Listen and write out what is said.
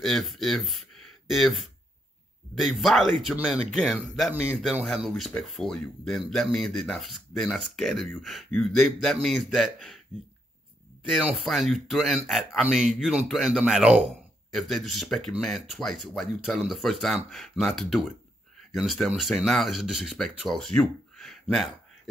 If they violate your man again, that means they don't have no respect for you. Then that means they're not scared of you. That means that they don't find you threatened you don't threaten them at all. If they disrespect your man twice, while you tell them the first time not to do it. You understand what I'm saying? Now it's a disrespect towards you. Now,